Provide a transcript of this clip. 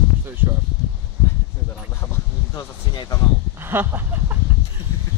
Что еще? Никто заценяет анал.